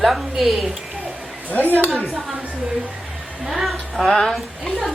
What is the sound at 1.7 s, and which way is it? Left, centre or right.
Speech, right.